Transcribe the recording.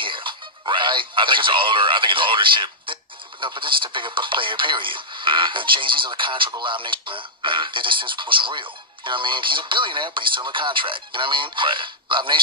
Here. Right. I think it's owner. I think it's ownership. No, but they're just a bigger player, period. You know, Jay-Z's on a contract with Live Nation, man. Like, this is what's real. You know what I mean? He's a billionaire, but he's still on a contract. You know what I mean? Right. Live Nation.